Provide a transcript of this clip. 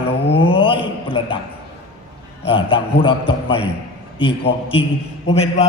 โอ้ย มันละดัง ดังผู้รับต้องไม่ ตีกลองกิ่ง บ่แม่นว่